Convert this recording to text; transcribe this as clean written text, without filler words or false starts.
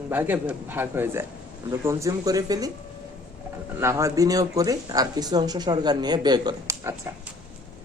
ভাগে ভাগ হয়ে যায়। আমরা কনজিউম করে ফেলি, না হয় বিনিয়োগ করি, আর কিছু অংশ সরকার নিয়ে ব্যয় করে। আচ্ছা।